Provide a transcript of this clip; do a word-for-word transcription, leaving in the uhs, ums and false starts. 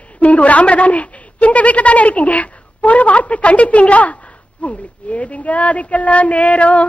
நீங்க ஒரு ஆம்பளை தானே, இந்த வீட்டுல தானே இருக்கீங்க, ஒரு வார்த்தை கண்டிப்பீங்களா? உங்களுக்கு ஏதுங்க அதுக்கெல்லாம் நேரம்?